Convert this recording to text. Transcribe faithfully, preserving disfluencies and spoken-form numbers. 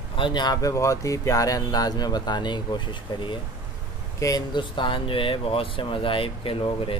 और यहाँ पे बहुत ही प्यारे अंदाज में बताने की कोशिश करी है कि हिंदुस्तान जो है बहुत से मज़ाहिब के लोग रहते।